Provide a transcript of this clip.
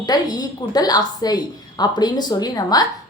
ஈ கூட்டல் அசை அப்படின்னு சொல்லி நம்ம